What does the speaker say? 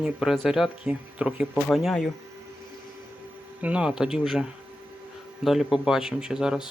Перезарядки трохи поганяю. Ну, а тоді вже далі побачимо, чи зараз.